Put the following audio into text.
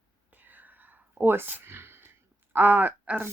Ось. А.